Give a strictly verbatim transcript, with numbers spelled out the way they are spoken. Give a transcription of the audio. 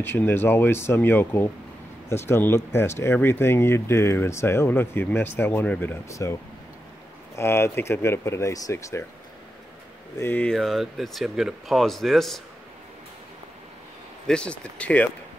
There's always some yokel that's gonna look past everything you do and say, oh, look, you've messed that one rivet up. So I think I'm gonna put an A six there. The, uh, let's see, I'm gonna pause this. This is the tip.